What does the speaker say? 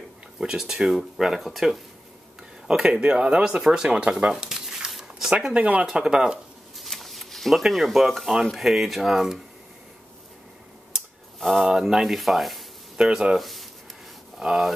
which is 2 radical 2. Okay, that was the first thing I want to talk about. Second thing I want to talk about, look in your book on page 95. There's a